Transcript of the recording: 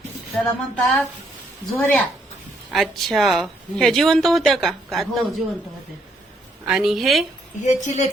त्याला म्हणतात झोऱ्या. अच्छा, ह्या जिवंत होत्या का का आता? हो, जिवंत होते. आणि हे? हे चिले.